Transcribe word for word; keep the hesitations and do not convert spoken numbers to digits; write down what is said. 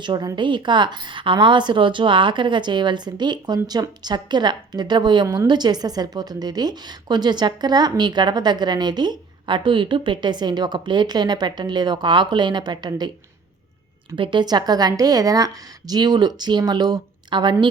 చూడండి. ఇక అమావాస్య రోజు ఆఖరిగా చేయవలసింది కొంచెం చక్కెర నిద్రపోయే ముందు చేస్తే సరిపోతుంది. ఇది కొంచెం చక్కెర మీ గడప దగ్గర అనేది అటు ఇటు పెట్టేసేయండి. ఒక ప్లేట్లైనా పెట్టండి, లేదా ఒక ఆకులైనా పెట్టండి. పెట్టే చక్కగా అంటే ఏదైనా జీవులు, చీమలు అవన్నీ.